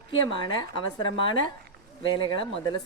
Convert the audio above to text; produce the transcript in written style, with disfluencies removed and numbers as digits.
முக்கியமான அவசரமான வேலைகளை முதல்ல.